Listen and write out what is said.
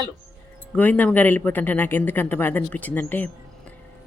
గోవిందమ్మ గారు వెళ్ళిపోతుంటే నాకు ఎందుకు అంత బాధ అనిపించిందంటే,